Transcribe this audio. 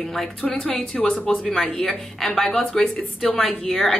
Like 2022 was supposed to be my year, and by God's grace, it's still my year. I